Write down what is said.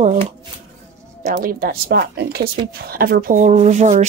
Gotta leave that spot in case we ever pull a reverse.